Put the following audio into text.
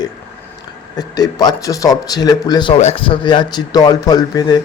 দেখতেই পাচ্ছ সব ছেলে পুলে সব একসাথে যাচ্ছি দল ফল বেঁধে।